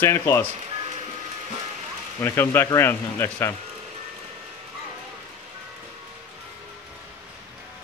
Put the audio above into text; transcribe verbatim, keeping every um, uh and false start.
Santa Claus. When it comes back around next time.